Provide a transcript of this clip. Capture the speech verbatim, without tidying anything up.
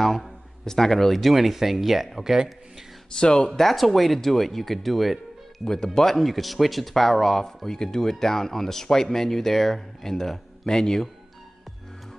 It's not gonna really do anything yet, okay? So that's a way to do it. You could do it with the button, you could switch it to power off, or you could do it down on the swipe menu there in the menu.